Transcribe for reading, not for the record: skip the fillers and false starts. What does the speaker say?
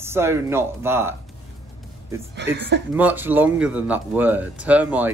So not that. It's much longer than that word. Termite.